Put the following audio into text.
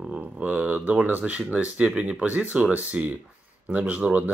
в довольно значительной степени позицию России на международной